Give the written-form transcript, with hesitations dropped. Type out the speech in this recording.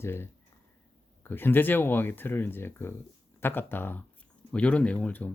이제 그 현대제어공학의 틀을 이제 그 닦았다. 뭐 이런 내용을 좀.